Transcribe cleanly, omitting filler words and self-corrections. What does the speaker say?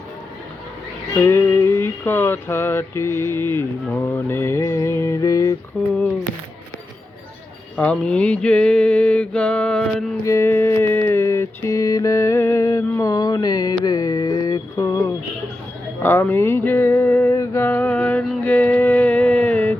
এই কথাটি মনে রেখো, আমি যে গান গেয়েছিলাম মনে রেখো, আমি যে গান।